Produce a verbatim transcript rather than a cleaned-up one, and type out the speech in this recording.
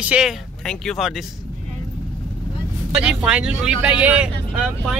Thank you for this. Ji final clip है ये।